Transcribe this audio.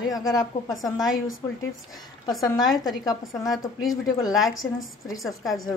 अगर आपको पसंद आए, यूज़फुल टिप्स पसंद आए, तरीका पसंद आए तो प्लीज़ वीडियो को like, channel free subscribe ज़रूर।